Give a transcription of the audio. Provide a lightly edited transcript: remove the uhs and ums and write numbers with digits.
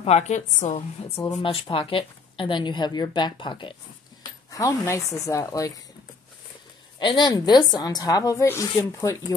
Pocket, so it's a little mesh pocket, and then you have your back pocket. How nice is that? Like, and then this on top of it, you can put